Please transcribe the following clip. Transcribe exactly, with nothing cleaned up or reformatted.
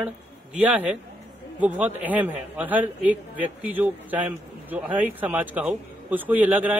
दिया है वो बहुत अहम है और हर एक व्यक्ति जो चाहे जो हर एक समाज का हो उसको ये लग रहा है।